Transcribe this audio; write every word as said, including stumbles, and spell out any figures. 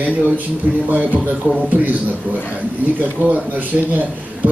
Я не очень понимаю, по какому признаку. Никакого отношения.